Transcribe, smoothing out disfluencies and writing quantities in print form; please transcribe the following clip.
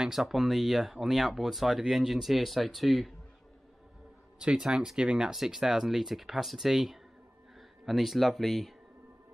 Tanks up on the outboard side of the engines here, so two tanks giving that 6,000 litre capacity, and these lovely